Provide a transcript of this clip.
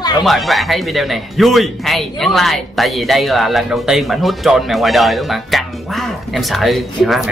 Đúng rồi, các bạn thấy video này vui hay nhấn like. Tại vì đây là lần đầu tiên Mạnh hút troll mèo ngoài đời luôn mà căng quá. Em sợ mèo.